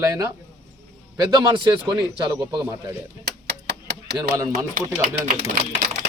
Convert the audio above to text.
అయినా పెద్ద మనసు చేసుకొని చాలా గొప్పగా మాట్లాడారు. నేను వాళ్ళని మనస్ఫూర్తిగా అభినందిస్తున్నాను.